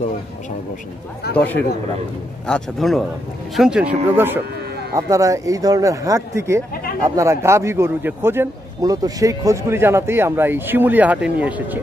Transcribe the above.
10-এর উপর। আচ্ছা, ধন্যবাদ আপনাকে। শুনছেন সুপ্রিয় দর্শক, আপনারা এই ধরনের হাট থেকে আপনারা গাভী গরু যে খোঁজেন, মূলত সেই খোঁজগুলি জানাতেই আমরা এই শিমুলিয়া হাটে নিয়ে এসেছি।